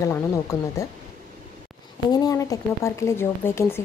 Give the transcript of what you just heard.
ാണ് നോക്കുന്നത്. എങ്ങനെയാണ് ടെക്നോ പാർക്കിലെ ജോബ് വേക്കൻസി?